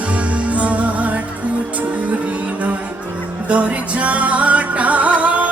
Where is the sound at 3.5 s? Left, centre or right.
Right.